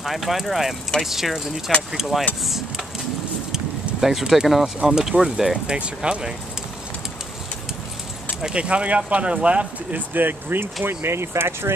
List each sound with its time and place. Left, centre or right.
0.0 s speech: centre
3.5 s a sound: centre
4.8 s speech: centre
5.7 s speech: centre
8.4 s speech: centre; by 11.7 s right